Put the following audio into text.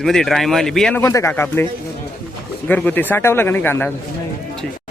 मध्ये ड्राय माल आहे. बियाणं कोणतं काका आपले? घरगुती. साठवलं का नाही कांदा? ठीक.